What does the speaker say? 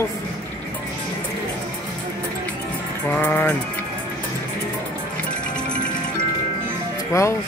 Come on. 12.